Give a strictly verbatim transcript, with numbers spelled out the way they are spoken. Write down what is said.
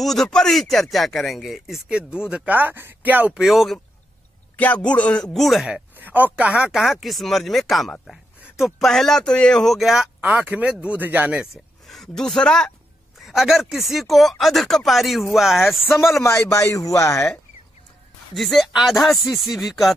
दूध पर ही चर्चा करेंगे, इसके दूध का क्या उपयोग, क्या गुण गुण है और कहाँ कहाँ किस मर्ज में काम आता है। तो पहला तो ये हो गया आंख में दूध जाने से। दूसरा, अगर किसी को अधकपारी हुआ है, समल माई बाई हुआ है, जिसे आधा सीसी भी कहते।